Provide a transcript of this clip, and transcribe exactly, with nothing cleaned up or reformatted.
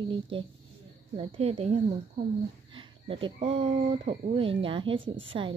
Đi chị là thế để một không là để bó thủ về nhà hết sự xài.